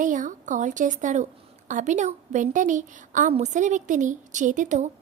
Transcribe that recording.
Call చేస్తాడు. అభినవ్ వెంటనే ఆ ముసలి వ్యక్తిని చేతితో.